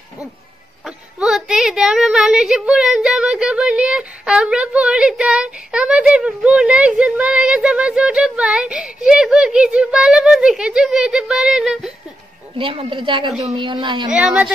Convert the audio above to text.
প্রতিদিন আমরা মানুষের পুরান জামা কাপড় নিয়ে আমরা পড়ি। তাই আমাদের বোন একজন মারা গেছে, আমার ছোট ভাই, সে কিছু ভালো মন্দ কিছু খেতে পারে না। আমাদের জায়গা জমিও নাই। আমাদের।